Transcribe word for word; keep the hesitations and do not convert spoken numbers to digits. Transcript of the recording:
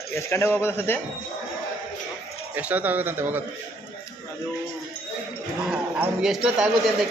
ಎಷ್ಟು ಗಂಟೆಗೆ ಹೋಗ್ಬೋದು ಸದ್ಯ? ಎಷ್ಟೊತ್ತಾಗುತ್ತಂತೆ ಹೋಗೋದು? ಅದು ಅವ್ನಿಗೆ ಎಷ್ಟೊತ್ತಾಗುತ್ತೆ ಅಂತ.